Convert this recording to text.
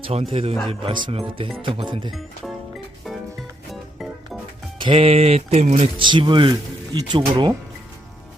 저한테도 이제 말씀을 그때 했던 것 같은데, 개 때문에 집을 이쪽으로.